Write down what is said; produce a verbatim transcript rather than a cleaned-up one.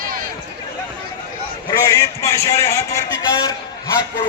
रोहित माशाळे, हात वरती कर, हात.